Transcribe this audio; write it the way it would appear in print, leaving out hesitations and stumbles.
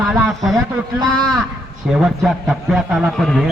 आला, परत उठला, शेवटच्या टप्प्यात आला, पण वेळ.